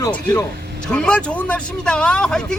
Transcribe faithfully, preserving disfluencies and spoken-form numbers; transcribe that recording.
솔직히 정말 좋은 날씨입니다. 화이팅!